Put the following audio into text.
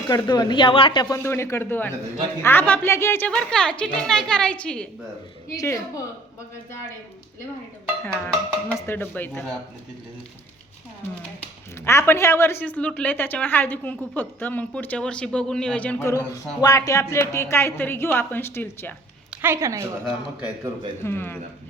दोन या वाट्या पण दोन्हीकडे दोन. आपापल्या घ्यायच्या बरं का, चिटिंग नाही करायची. बरं बरं. ही डब्बं बघा, जाड आहे, लय भारी डब्बं. हा, मस्त डब्बा इथं. बरं, आपल्या तिथले देतो. आपण ह्या वर्षीच लुटलंय, त्याच्यामुळे हळदी कुंकू फक्त. मग पुढच्या वर्षी बघून नियोजन करू, वाट्या प्लेटी काहीतरी घेऊ आपण स्टीलच्या, हाय का नाही हो? चला, हा मग काय करू, काय.